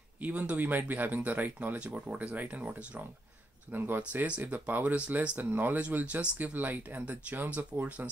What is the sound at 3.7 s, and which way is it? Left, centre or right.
Speech, right.